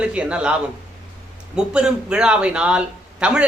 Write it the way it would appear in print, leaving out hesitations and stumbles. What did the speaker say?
என்ன லாபம்? முப்பெரும் விழாவினால் தமிழக.